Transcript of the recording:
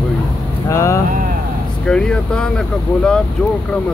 سکڼیه تا نه که ګلاب جوړ کړم.